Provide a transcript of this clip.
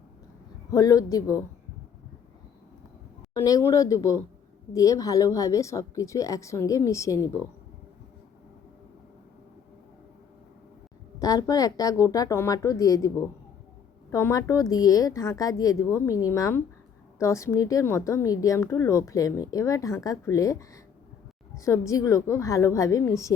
হলুদ দিব, ধনে গুঁড়ো দিব, দিয়ে ভালোভাবে সব কিছু একসঙ্গে মিশিয়ে নিব। তারপর একটা গোটা টমেটো দিয়ে দিব। টমেটো দিয়ে ঢাকা দিয়ে দিব মিনিমাম 10 মিনিটের মতো medium to low ফ্লেমে। এবার ঢাকা খুলে সবজিগুলোকেও ভালোভাবে মিশিয়ে।